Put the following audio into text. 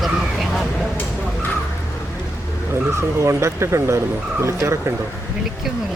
ഒക്കെയാണ് അറിഞ്ഞത്. അതിനുശേഷം കോണ്ടാക്റ്റ് ഒക്കെ ഉണ്ടായിരുന്നോ? വിളിക്കാറൊക്കെ ഉണ്ടോ? വിളിക്കൊന്നുമില്ല.